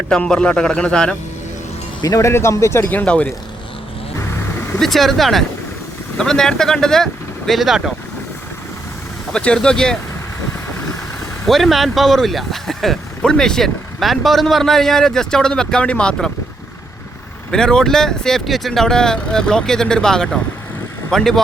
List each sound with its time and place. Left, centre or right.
0.1 s speech: centre
2.0 s speech: left
2.3 s speech: left; by 3.2 s centre
4.8 s speech: centre
9.3 s speech: centre
11.4 s speech: centre
17.5 s speech: centre